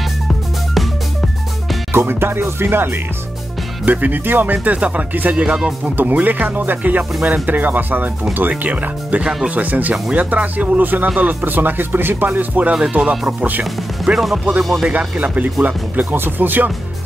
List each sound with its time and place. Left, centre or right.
1.9 s speech: right
3.8 s speech: right
5.4 s speech: centre
5.9 s speech: right
13.0 s speech: centre
13.4 s speech: right
14.1 s speech: centre
14.9 s speech: right